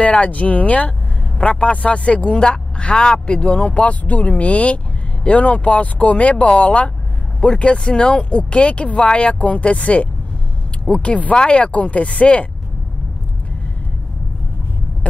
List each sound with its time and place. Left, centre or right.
0.0 s speech: left